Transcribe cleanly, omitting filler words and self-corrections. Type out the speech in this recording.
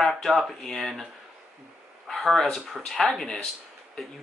Wrapped up in her as a protagonist that you